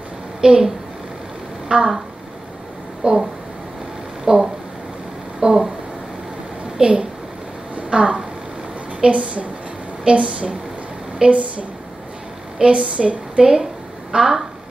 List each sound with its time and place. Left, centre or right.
0.4 s a woman's voice: right
1.7 s a woman's voice: right
3.0 s speech: right
4.2 s a sound: centre
6.8 s a child's voice: right
7.9 s a sound: right
9.1 s a woman's voice: right
12.5 s a woman's voice: right
13.4 s a woman's voice: right